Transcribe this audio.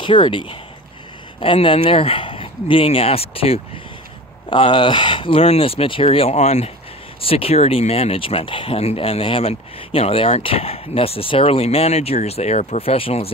Security. And then they're being asked to learn this material on security management. And they haven't, you know, they aren't necessarily managers. They are professionals.